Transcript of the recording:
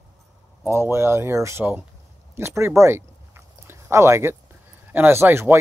All the way out here, so it's pretty bright. I like it. And it's nice white.